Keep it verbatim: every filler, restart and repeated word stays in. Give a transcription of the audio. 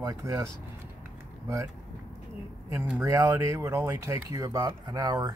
Like this, but in reality it would only take you about an hour.